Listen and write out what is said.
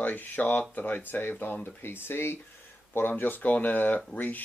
I shot that I'd saved on the PC, but I'm just going to